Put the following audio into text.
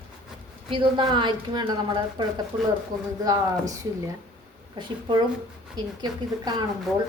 ഇതൊന്നും ആർക്കും വേണ്ട, നമ്മുടെ ഇപ്പോഴത്തെ പിള്ളേർക്കൊന്നും ഇത് ആവശ്യമില്ല. പക്ഷെ ഇപ്പോഴും എനിക്കൊക്കെ ഇത് കാണുമ്പോൾ.